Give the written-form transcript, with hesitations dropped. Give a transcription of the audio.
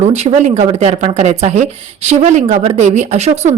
शिवलिंगावरती अर्पण करायचं आहे. शिवलिंगावर देवी अशोक.